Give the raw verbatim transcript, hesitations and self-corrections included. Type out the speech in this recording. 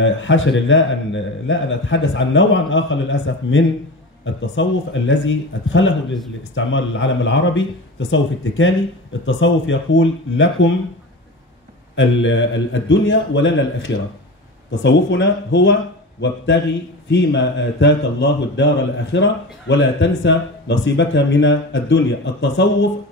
حاشا لله أن لا أن أتحدث عن نوع آخر للأسف من التصوف الذي أدخله الاستعمار للعالم العربي، تصوف اتكالي. التصوف يقول لكم الدنيا ولنا الآخرة. تصوفنا هو وابتغي فيما آتاك الله الدار الآخرة ولا تنسى نصيبك من الدنيا. التصوف.